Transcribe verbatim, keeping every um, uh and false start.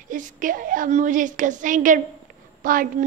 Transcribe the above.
इसके अब मुझे इसका सेकंड पार्ट।